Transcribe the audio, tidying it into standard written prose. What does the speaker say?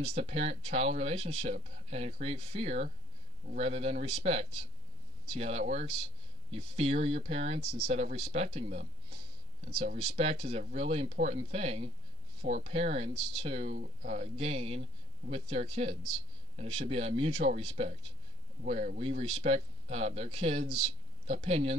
The parent-child relationship and create fear rather than respect. See how that works? You fear your parents instead of respecting them. And so respect is a really important thing for parents to gain with their kids. And it should be a mutual respect where we respect their kids' opinions.